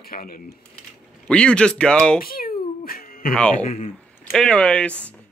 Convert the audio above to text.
Cannon. Will you just go? Pew. Ow. Anyways.